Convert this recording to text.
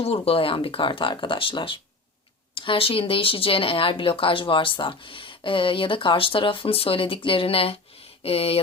Vurgulayan bir kart arkadaşlar. Her şeyin değişeceğine eğer blokaj varsa ya da karşı tarafın söylediklerine ya